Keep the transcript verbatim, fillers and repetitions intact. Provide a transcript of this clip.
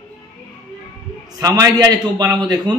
সামাই দিয়ে আজ টোপ বানাবো। দেখুন।